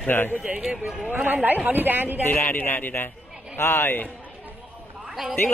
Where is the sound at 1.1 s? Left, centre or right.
Right.